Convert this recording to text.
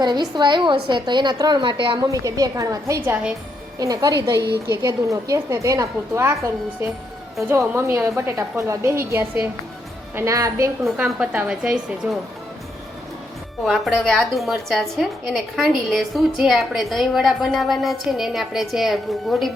ઘરે વિશ્વ આવ્યો છે તો એના ત્રણ માટે આ મમ્મી કે બે ઘાણવા થઈ જાહે, એને કરી દઈએ કે કેદુનો કેસ ને, તો એના પૂરતું આ કરવું છે. તો જો મમ્મી હવે બટેટા ફોલવા બેસી ગયા છે અને આ બેંકનું કામ પતાવવા જાય છે. જો તો આપણે હવે આદુ મરચાં છે એને ખાંડી લેશું. જે આપણે દહીં વડા બનાવવાના છે ને એને આપણે જે ગોડી.